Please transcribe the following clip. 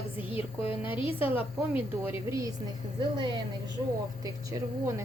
З гіркою нарізала помідорів різних, зелених, жовтих, червоних.